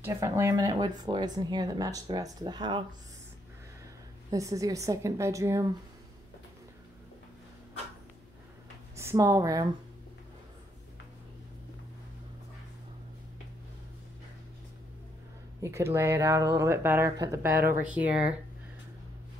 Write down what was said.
Different laminate wood floors in here that match the rest of the house. This is your second bedroom. Small room. You could lay it out a little bit better, put the bed over here.